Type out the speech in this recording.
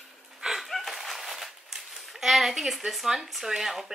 And I think it's this one, so we're gonna open